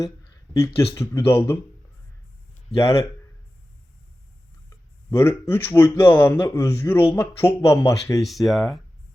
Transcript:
İlk kez tüplü daldım. Yani böyle 3 boyutlu alanda özgür olmak çok bambaşka his ya.